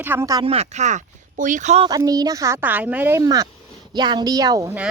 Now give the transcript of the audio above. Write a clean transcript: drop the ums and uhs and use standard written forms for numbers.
ทำการหมักค่ะ ปุ๋ยคอกอันนี้นะคะต่ายไม่ได้หมักอย่างเดียวนะ